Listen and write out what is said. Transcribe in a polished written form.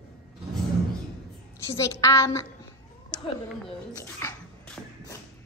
She's like, Her little nose.